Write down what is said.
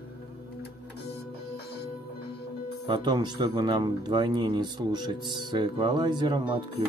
Потом, чтобы нам вдвойне не слушать с эквалайзером,